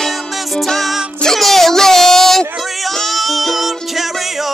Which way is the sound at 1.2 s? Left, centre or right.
Centre.